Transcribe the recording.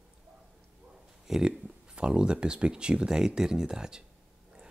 Ele falou da perspectiva da eternidade.